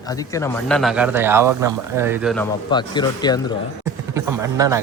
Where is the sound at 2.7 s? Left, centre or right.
Centre.